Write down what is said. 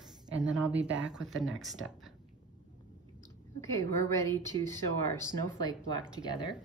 And then I'll be back with the next step. Okay, we're ready to sew our snowflake block together.